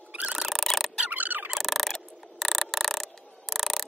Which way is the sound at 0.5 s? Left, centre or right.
Centre.